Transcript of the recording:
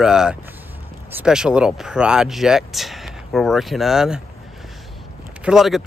Special little project we're working on. Put a lot of good